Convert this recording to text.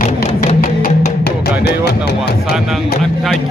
To ga dai wannan wasa nan an take.